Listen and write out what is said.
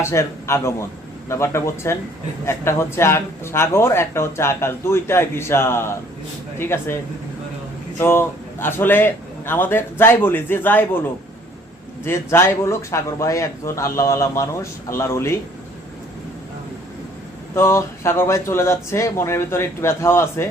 আকাশের আগমন, ব্যাপারটা বুঝছেন? একটা হচ্ছে সাগর, একটা হচ্ছে আকাশ, দুইটাই বিশাল, ঠিক আছে? তো আসলে আমাদের যাই বলি, যে যাই বলুক, সাগর ভাই একজন আল্লাহওয়ালা মানুষ, আল্লাহর ওলি। তো সাগর ভাই চলে যাচ্ছে, মনের ভিতরে একটু ব্যথাও আছে।